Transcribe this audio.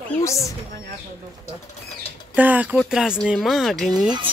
Вкус. Так, вот разные магнитики.